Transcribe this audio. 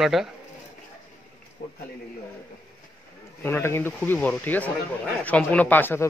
ওনাটা কিন্তু খুবই বড়, ঠিক আছে? সম্পূর্ণ 5 হাত।